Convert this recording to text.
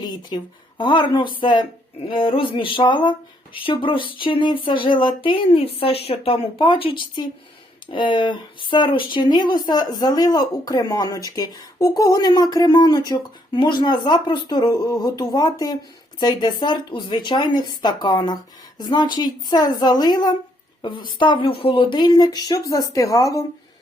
Гарно все розмішала, щоб розчинився желатин і все, що там у пачечці. Все розчинилося, залила у креманочки. У кого нема креманочок, можна запросто готувати цей десерт у звичайних стаканах. Значить, це залила, ставлю в холодильник, щоб застигало.